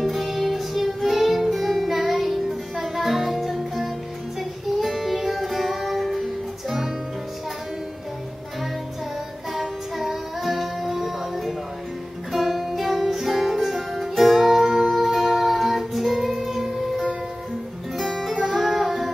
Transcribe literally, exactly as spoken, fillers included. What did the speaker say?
มีชีวิตข้างในก็สลายจนเกินจะคิดเยียวยา จนว่าฉันได้มาเจอกับเธอ คนอย่างฉันถูกโยนทิ้ง